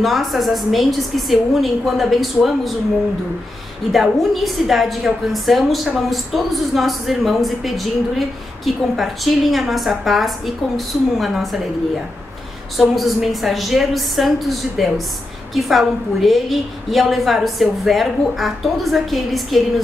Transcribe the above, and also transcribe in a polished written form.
Nossas as mentes que se unem quando abençoamos o mundo. E da unicidade que alcançamos, chamamos todos os nossos irmãos e pedindo-lhe que compartilhem a nossa paz e consumam a nossa alegria. Somos os mensageiros santos de Deus, que falam por Ele e ao levar o seu verbo a todos aqueles que Ele nos